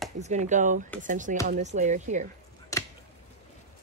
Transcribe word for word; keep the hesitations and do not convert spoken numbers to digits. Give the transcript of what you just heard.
is gonna go essentially on this layer here.